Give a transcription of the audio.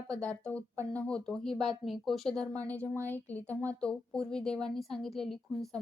पदार्थ उत्पन्न होतो. ही बातमी कोशधर्माने जेव्हा ऐकली तेव्हा तो पूर्वी देवांनी सांगितलेली खूण.